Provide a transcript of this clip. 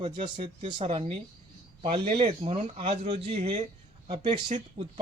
महत्त्वाचे असते ते सरांनी पाळलेले आहेत, म्हणून आज रोजी हे अपेक्षित उत्पादन.